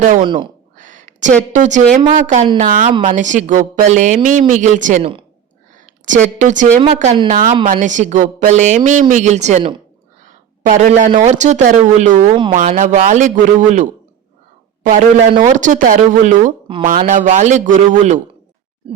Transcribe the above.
రవును. చెట్టు చేమ కన్నా మనిషి గొప్పలేమీ మిగిల్చెను. చెట్టు చేమ కన్నా మనిషి గొప్పలేమీ మిగిల్చెను. పరుల నోర్చు తరువులు మానవాళి గురువులు. పరుల నోర్చు తరువులు మానవాళి గురువులు.